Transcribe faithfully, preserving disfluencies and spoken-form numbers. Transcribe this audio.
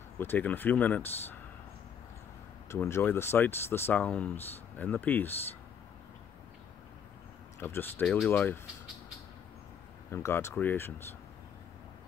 We're taking a few minutes to enjoy the sights, the sounds, and the peace of just daily life and God's creations.